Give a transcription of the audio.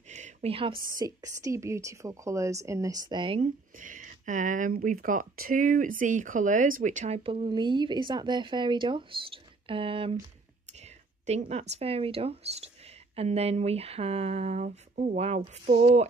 We have 60 beautiful colours in this thing. We've got two Z colours, which I believe is that their fairy dust. I think that's fairy dust. And then we have, oh wow, 4